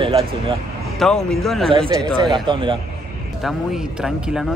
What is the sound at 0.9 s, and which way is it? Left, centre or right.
Speech, centre.